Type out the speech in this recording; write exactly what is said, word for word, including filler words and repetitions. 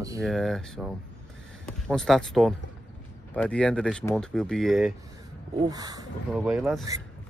Yeah, so once that's done, by the end of this month we'll be here. Oof, looking away, lads.